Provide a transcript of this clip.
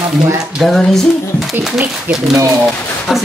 Buat That one easy? Piknik gitu. No.